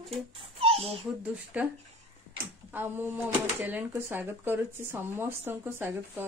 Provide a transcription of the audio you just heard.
ବହୁତ ଦୁଷ୍ଟ। ଆଉ ମୁଁ ମୋ ଚ୍ୟାନେଲକୁ ସ୍ୱାଗତ କରୁଛି, ସମସ୍ତଙ୍କୁ ସ୍ୱାଗତ।